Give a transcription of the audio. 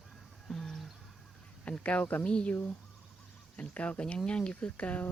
อันเก่าก็มีอยู่ อันเก่าก็ยังอยู่คือเก่า